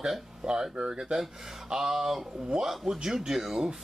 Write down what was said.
Okay, all right, very good then. What would you do?